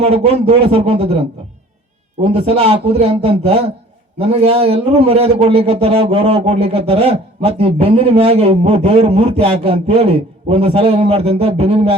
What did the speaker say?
ಮಾಡ್ಕೊಂಡು ದೂರ ಸರ್ಕೊಂತಿದ್ರಂತ. ಒಂದು ಸಲ ಆ ಕುದುರೆ ಅಂತಂತ, ನನಗ ಎಲ್ಲರೂ ಮರ್ಯಾದೆ ಕೊಡ್ಲಿಕ್ಕತ್ತಾರ, ಗೌರವ ಕೊಡ್ಲಿಕ್ಕತ್ತಾರ, ಮತ್ತೆ ಈ ಬೆನ್ನಿನ ಮ್ಯಾಗ ದೇವ್ರ ಮೂರ್ತಿ ಹಾಕ ಅಂತೇಳಿ ಒಂದು ಸಲ ಏನ್ ಮಾಡ್ತಂತ ಬೆನ್ನಿನ ಮ್ಯಾಗ.